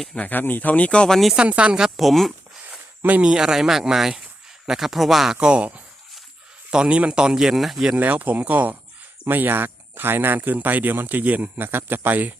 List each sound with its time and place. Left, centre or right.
0.2 s speech: left
1.4 s speech: right
2.0 s speech: centre
3.3 s speech: centre
5.4 s speech: centre
6.7 s speech: right; by 7.9 s centre
7.9 s speech: right